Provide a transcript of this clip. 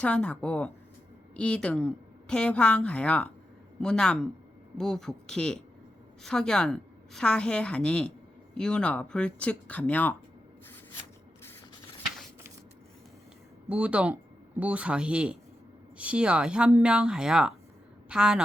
천하고 이등 태황하여 무남 무북희 석연 사해하니 윤어 불측하며 무동 무서희 시어 현명하여 반어.